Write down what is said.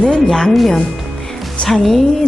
양면 창이.